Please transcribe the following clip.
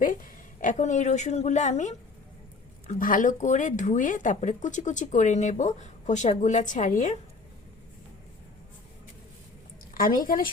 এখন এই রসুনগুলো আমি ভালো করে ধুয়ে তারপরে কুচি কুচি করে নেব, খোসাগুলা ছাড়িয়ে। আমি এখানে